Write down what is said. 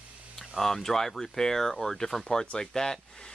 Drive repair or different parts like that.